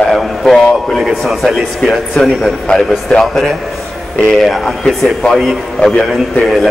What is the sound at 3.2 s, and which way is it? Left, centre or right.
Speech, centre.